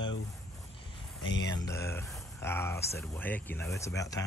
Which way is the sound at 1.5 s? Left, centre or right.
Centre.